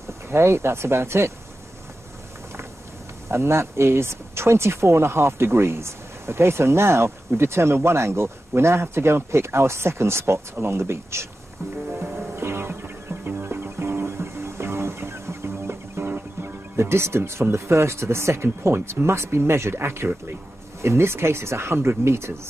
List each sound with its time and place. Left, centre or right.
0.3 s speech: right
3.3 s speech: right
12.4 s music: right
16.1 s speech: right